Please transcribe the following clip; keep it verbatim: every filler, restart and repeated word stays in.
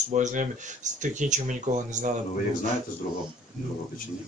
Собою знайомі, з тих інших ми нікого не знали. Ну ви їх знаєте з другого, Дрогобича, ні?